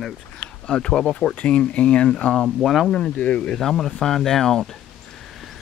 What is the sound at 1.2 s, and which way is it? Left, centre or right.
Speech, left.